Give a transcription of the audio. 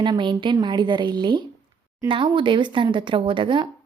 Maintain ಮಾಡಿದ್ದಾರೆ ಇಲ್ಲಿ. ನಾವು ದೇವಸ್ಥಾನದ ಹತ್ರ ಹೋದಾಗ.